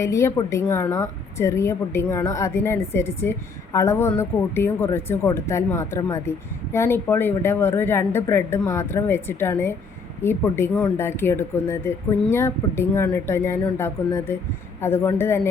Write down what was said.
വലിയ പുഡിങ്ങാണോ ചെറിയ പുഡിങ്ങാണോ അതിനനുസരിച്ച് അളവൊന്ന് കൂട്ടിയും കുറച്ചും കൊടുത്താൽ മാത്രം മതി. ഞാനിപ്പോൾ ഇവിടെ വെറും 2 ബ്രെഡ് മാത്രം വെച്ചിട്ടാണ് ഈ പുഡിങ് ഉണ്ടാക്കിയെടുക്കുന്നത്. കുഞ്ഞ പുഡിങ്ങാണ് കേട്ടോ ഞാൻ ഉണ്ടാക്കുന്നത്. അതുകൊണ്ട് തന്നെ.